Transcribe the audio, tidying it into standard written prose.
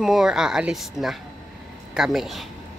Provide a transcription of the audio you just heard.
More, aalis na kami.